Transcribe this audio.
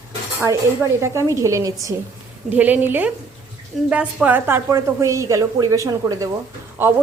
আর এইবার এটাকে আমি ঢেলে নিচ্ছি। ঢেলে নিলে ব্যাস, তারপরে তো হয়েই গেল, পরিবেশন করে দেবো।